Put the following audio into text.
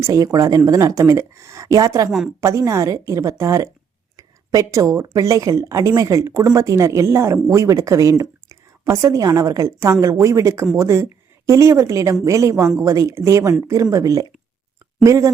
செய்யக்கூடாது என்பதன் அர்த்தம் இது. யாத்திராகமம் 16:26. பெற்றோர், பிள்ளைகள், அடிமைகள், குடும்பத்தினர் எல்லாரும் ஓய்வெடுக்க வேண்டும். வசதியானவர்கள் தாங்கள் ஓய்வெடுக்கும் போது எளியவர்களிடம் வேலை வாங்குவதை தேவன் விரும்பவில்லை. மிருக.